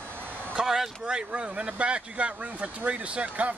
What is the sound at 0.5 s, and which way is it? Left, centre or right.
Speech, centre.